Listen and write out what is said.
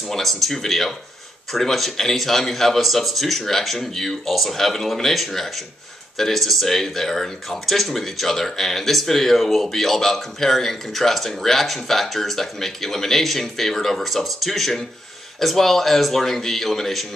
SN1, SN2 video. Pretty much any time you have a substitution reaction, you also have an elimination reaction. That is to say, they are in competition with each other, and this video will be all about comparing and contrasting reaction factors that can make elimination favored over substitution, as well as learning the elimination